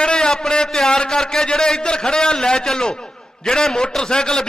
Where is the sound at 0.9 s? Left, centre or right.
Centre.